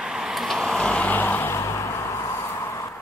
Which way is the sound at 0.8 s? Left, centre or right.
Centre.